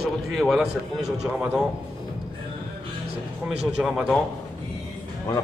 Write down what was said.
Aujourd'hui, voilà, c'est le premier jour du Ramadan. C'est le premier jour du Ramadan. On a